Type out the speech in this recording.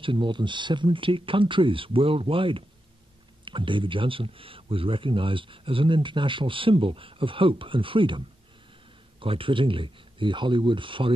In more than 70 countries worldwide. And David Janssen was recognized as an international symbol of hope and freedom. Quite fittingly, the Hollywood Foreign